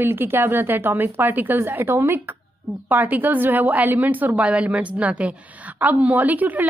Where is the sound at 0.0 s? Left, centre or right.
Right.